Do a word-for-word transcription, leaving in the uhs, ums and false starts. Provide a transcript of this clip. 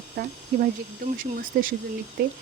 ही भाजी एकदम अशी मस्त शिजून निघते.